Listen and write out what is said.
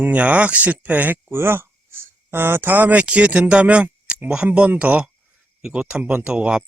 공략 실패했고요. 다음에 기회 된다면 뭐 한 번 더 이곳 한 번 더 와.